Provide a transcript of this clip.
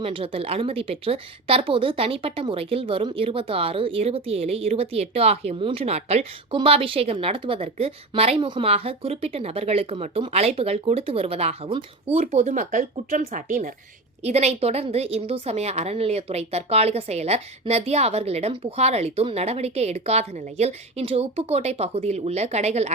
நீதிமன்றத்தில் அனுமதி பெற்று தற்போது தனிப்பட்ட முறையில் வரும் 26, 27, 28 ஆகிய 3 நாட்கள் கும்பாபிஷேகம் நடத்துவதற்கு மறைமுகமாக குறிப்பிட்ட நபர்களுக்கு மட்டும் அழைப்புகள் கொடுத்து வருவதாகவும் ஊர் பொதுமக்கள் குற்றம் சாட்டினர். இதனைத் தொடர்ந்து இந்து சமய அறநிலையத்துறை தற்காலிக செயலர் நதியா அவர்களிடம் புகார் அளித்தும் நடவடிக்கை எடுக்காத நிலையில் இன்று உப்புக்கோட்டை பகுதியில் உள்ள கடைகள்.